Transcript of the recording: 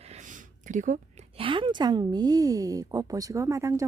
그리고 양장미 꽃 보시고 마당.